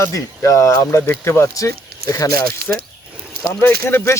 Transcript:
আমরা দেখতে পাচ্ছি এখানে আসছে। আমরা এখানে বেশ।